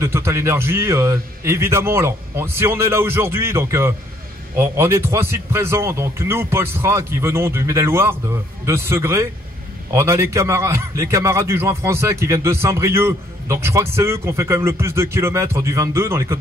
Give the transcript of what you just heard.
De Total Energy, évidemment, alors si on est là aujourd'hui, donc on est trois sites présents, donc nous, Paulstra, qui venons du Maine-et-Loire, de Segré, on a les camarades du Joint français qui viennent de Saint-Brieuc, donc je crois que c'est eux qui ont fait quand même le plus de kilomètres du 22 dans les Côtes.